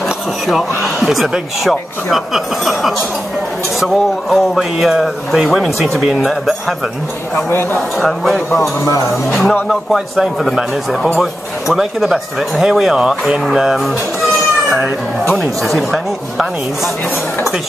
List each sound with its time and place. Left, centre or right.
0.5 s speech: centre
7.3 s speech: left
8.0 s speech: centre
8.5 s speech: left
9.3 s speech: centre
13.3 s music: centre
15.3 s speech: centre